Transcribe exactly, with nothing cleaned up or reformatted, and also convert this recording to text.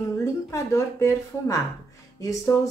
Um limpador perfumado. E estou